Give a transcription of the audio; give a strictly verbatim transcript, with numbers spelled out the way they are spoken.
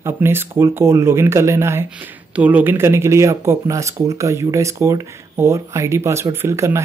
अपने स्कूल को लॉगिन कर लेना है। तो लॉगिन करने के लिए आपको अपना स्कूल का यूडाइस कोड और ID password fill करना है।